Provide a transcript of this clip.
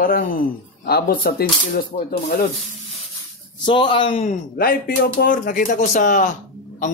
Parang abot sa 10 kilos po ito, mga lods. So ang LiFePO4, nakita ko sa ang